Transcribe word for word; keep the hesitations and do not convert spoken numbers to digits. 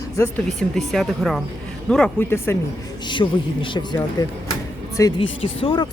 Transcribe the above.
За сто вісімдесят грам. Ну, рахуйте самі, що вигідніше взяти. Цей двісті сорок.